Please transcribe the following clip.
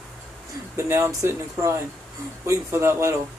But now I'm sitting and crying, waiting for that letter.